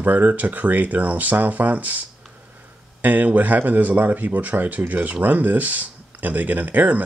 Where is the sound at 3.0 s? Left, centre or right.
Right.